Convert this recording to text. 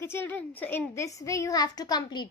Okay children, so in this way you have to complete.